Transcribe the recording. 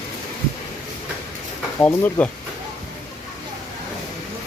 Alınır da.